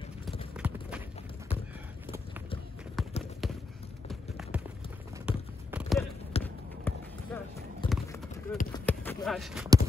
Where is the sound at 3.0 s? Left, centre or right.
Centre.